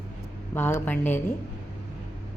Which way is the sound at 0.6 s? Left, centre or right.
Centre.